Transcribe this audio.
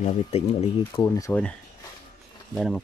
Là vi tính của lấy cái côn này thôi này. Đây là một.